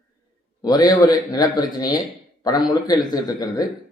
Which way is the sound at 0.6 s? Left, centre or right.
Centre.